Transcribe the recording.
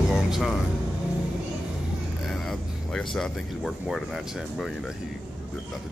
Long time. And like I said, I think he's worth more than that 10 million that the